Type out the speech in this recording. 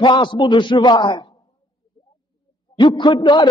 Impossible to survive. You could not.